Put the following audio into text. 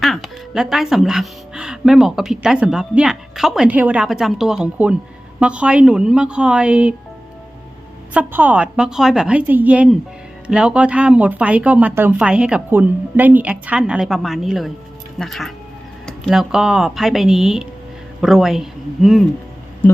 อ่ะและใต้สำรับ แม่หมอก็พลิกใต้สำรับเนี่ยเขาเหมือนเทวดาประจำตัวของคุณ มาคอยหนุนมาคอย support มาคอยแบบให้ใจเย็น แล้วก็ถ้าหมดไฟก็มาเติมไฟให้กับคุณได้มี action อะไรประมาณนี้เลยนะคะ แล้วก็ไพ่ใบนี้ รวย